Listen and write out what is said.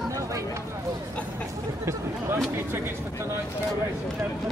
Last few tickets for tonight's show, ladies and gentlemen.